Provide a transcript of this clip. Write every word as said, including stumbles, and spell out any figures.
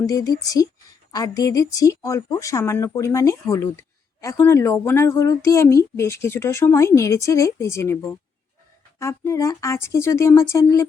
দিয়ে দিচ্ছি আর দিয়ে দিচ্ছি অল্প সামান্য পরিমাণে হলুদ। এখন আর লবণ আর হলুদ দিয়ে আমি বেশ কিছুটা সময় নেড়ে চেড়ে ভেজে নেব। আপনারা আজকে যদি আমার চ্যানেলে